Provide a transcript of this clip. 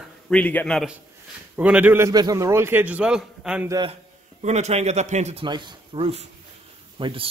Really getting at it. We're going to do a little bit on the roll cage as well, and we're going to try and get that painted tonight. The roof. My